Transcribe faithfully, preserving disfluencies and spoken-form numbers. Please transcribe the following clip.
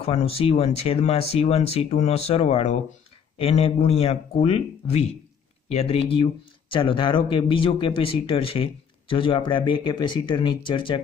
લખવાનું C one છેદમાં C one C ટુનો સરવાળો, એને ગુણ્યા કુલ વી. યાદ રહી ગયું? ચાલો, ધારો કે બીજો કેપેસિટર છે. જોજો, આપણે આ બે કેપેસિટરની ચર્ચા.